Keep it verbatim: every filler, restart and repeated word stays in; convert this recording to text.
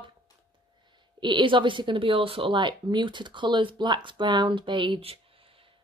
It is obviously gonna be all sort of like muted colours, blacks, browns, beige.